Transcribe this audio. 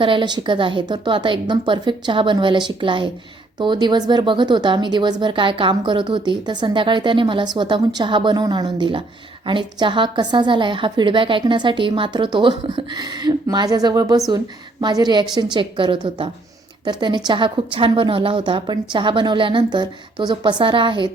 करायला शिकत आहे, तर तो आता एकदम परफेक्ट चहा बनवायला शिकला आहे. तो दिवसभर बघत होता मी दिवसभर काय काम करत होती, तर संध्याकाळी त्याने मला स्वतःहून चहा बनवून आणून दिला. आणि चहा कसा झाला आहे हा फीडबॅक ऐकण्यासाठी मात्र तो माझ्याजवळ बसून माझे रिॲक्शन चेक करत होता. तर त्याने चहा खूप छान बनवला होता, पण चहा बनवल्यानंतर तो जो पसारा आहे.